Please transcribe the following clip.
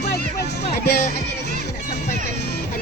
Ada lagi kita nak sampaikan.